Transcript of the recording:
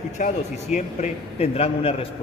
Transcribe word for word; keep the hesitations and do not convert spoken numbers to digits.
Escuchados y siempre tendrán una respuesta.